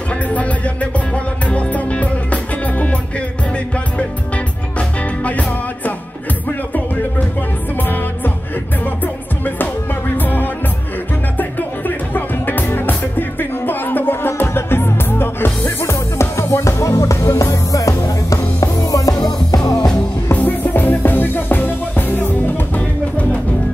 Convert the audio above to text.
And it's a lion never fall and never stumble. Some black woman kill to me can be. Ayata, me love how the brave and smarter. Never promise to me smoke marijuana. You not take out flip from the king and the thief in faster. What about the disaster? Even though the mama wanna fuck with the nightmare. Woman a rasta. This one is because she never.